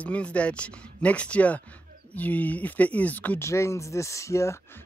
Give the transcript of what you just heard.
It means that next year, if there is good rains this year,